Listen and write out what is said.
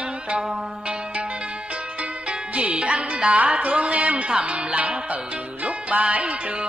Trò. Vì anh đã thương em thầm lặng từ lúc bãi trường.